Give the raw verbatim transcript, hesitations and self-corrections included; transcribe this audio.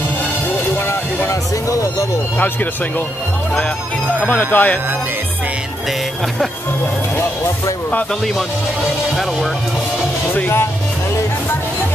You, you wanna you want a single or double? I'll just get a single. Yeah. I'm on a diet. Decente. What, what flavor? Uh, the lemon. That'll work. See.